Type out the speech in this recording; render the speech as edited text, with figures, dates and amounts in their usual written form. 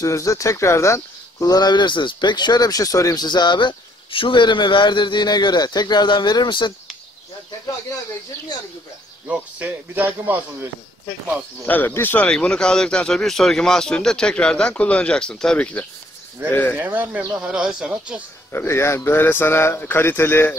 Tekrardan kullanabilirsiniz. Peki şöyle bir şey sorayım size abi. Şu verimi verdirdiğine göre tekrardan verir misin? Yani tekrar yine vereceğim yani gübre. Yok, bir dahaki mahsul vereceğiz. Tek mahsul olur. Tabii bir sonraki bunu kaldırdıktan sonra bir sonraki mahsulünde tekrardan kullanacaksın tabii ki de. Veririz, niye vermiyorum ya? Her ay sen atacağız. Tabii yani böyle sana kaliteli.